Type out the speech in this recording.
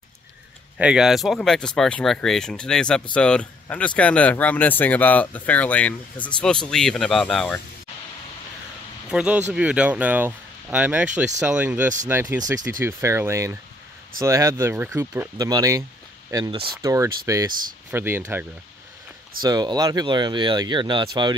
Hey guys, welcome back to Sparks and Recreation. Today's episode, I'm just kind of reminiscing about the Fairlane because it's supposed to leave in about an hour. For those of you who don't know, I'm actually selling this 1962 Fairlane, so I had to recoup the money and the storage space for the Entegra. So a lot of people are going to be like, you're nuts, why would